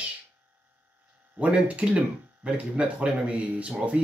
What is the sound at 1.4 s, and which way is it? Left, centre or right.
Speech, right.